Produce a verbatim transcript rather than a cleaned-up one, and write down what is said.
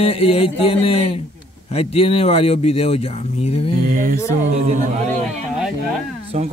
Y ahí tiene, ahí tiene varios videos ya, mire, ve. Eso. Tiene varios. Son.